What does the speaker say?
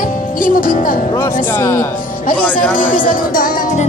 5 bintang. Terima kasih. Okey, saya request lagu untuk akak.